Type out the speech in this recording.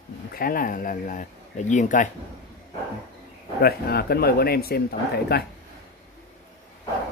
Khá là duyên cây. Rồi, kính mời quý anh em xem tổng thể cây.